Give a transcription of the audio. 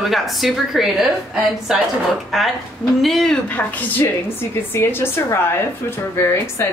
We got super creative and decided to look at new packaging. So you can see it just arrived, which we're very excited.